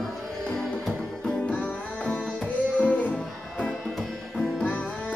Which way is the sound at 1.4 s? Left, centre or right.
Left.